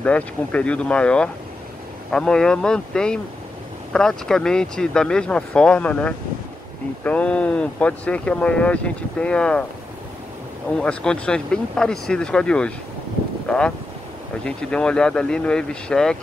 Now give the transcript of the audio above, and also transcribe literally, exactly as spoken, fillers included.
Nordeste com um período maior. Amanhã mantém praticamente da mesma forma, né? Então pode ser que amanhã a gente tenha as condições bem parecidas com a de hoje, tá? A gente deu uma olhada ali no WaveCheck.